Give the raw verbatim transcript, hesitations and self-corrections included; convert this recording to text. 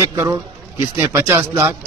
एक करोड़, किसने पचास लाख।